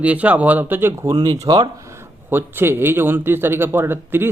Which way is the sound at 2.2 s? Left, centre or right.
Right.